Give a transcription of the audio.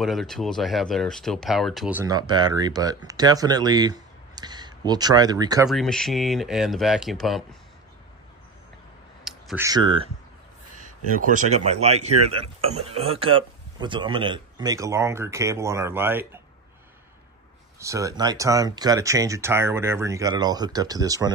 What other tools I have that are still power tools and not battery, but definitely we'll try the recovery machine and the vacuum pump for sure. And of course I got my light here that I'm gonna hook up with. I'm gonna make a longer cable on our light. So at nighttime, got to change your tire or whatever, and you got it all hooked up to this running.